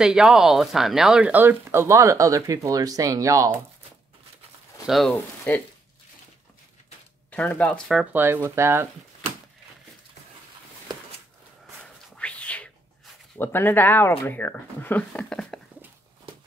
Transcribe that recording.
Say y'all all the time. Now there's a lot of other people are saying y'all. So it turnabout's fair play with that. Whipping it out over here.